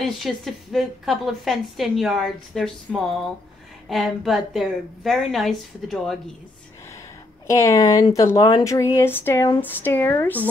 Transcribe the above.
It's just a couple of fenced-in yards. They're small, but they're very nice for the doggies. And the laundry is downstairs? The